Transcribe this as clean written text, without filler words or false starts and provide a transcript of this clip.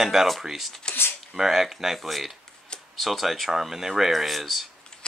And Battle Priest, Marik Nightblade, Sultai Charm, and the rare is.